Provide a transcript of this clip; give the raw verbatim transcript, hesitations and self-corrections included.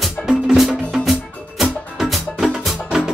(no speech)